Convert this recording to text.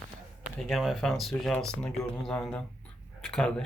Peygamber Efendimiz rüyasında gördüğünü zanneden iki kardeş.